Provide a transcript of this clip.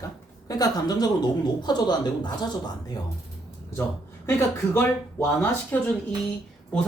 그러니까 감정적으로 너무 높아져도 안 되고 낮아져도 안 돼요. 그죠? 그러니까 그걸 완화시켜준 이 보상.